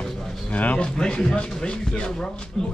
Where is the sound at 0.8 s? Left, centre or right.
Left.